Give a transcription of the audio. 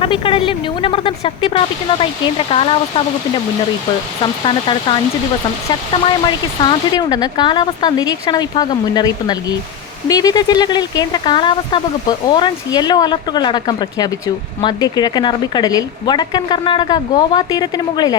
അറബിക്കടലിലും ന്യൂനമർദ്ദം ശക്തി പ്രാപിക്കുന്നതായി കേന്ദ്ര കാലാവസ്ഥാ വകുപ്പിന്റെ മുന്നറിയിപ്പ്. സംസ്ഥാനത്ത് അടുത്ത 5 ദിവസം ശക്തമായ മഴയ്ക്ക് സാധ്യതയുണ്ടെന്ന് കാലാവസ്ഥാ നിരീക്ഷണ വിഭാഗം മുന്നറിയിപ്പ് നൽകി. വിവിധ ജില്ലകളിൽ കേന്ദ്ര കാലാവസ്ഥാ വകുപ്പ് ഓറഞ്ച്, യെല്ലോ അലർട്ടുകൾ അടക്കം പ്രഖ്യാപിച്ചു. മധ്യ കിഴക്കൻ അറബിക്കടലിൽ വടക്കൻ കർണാടക, ഗോവ തീരത്തിന് മുകളിലായി.